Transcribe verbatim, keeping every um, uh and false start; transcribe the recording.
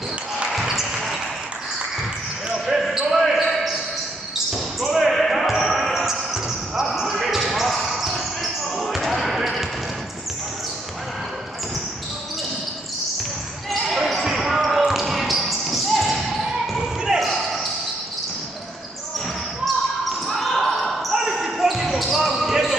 Evo, beži, dole! Dole! Da li si podigao glavu jednom?